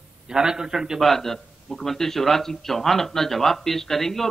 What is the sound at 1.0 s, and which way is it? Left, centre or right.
Speech, centre.